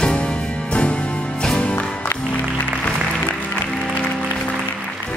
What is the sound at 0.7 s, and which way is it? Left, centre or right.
Music, left.